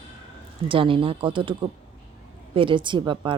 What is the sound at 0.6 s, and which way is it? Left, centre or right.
Speech, right.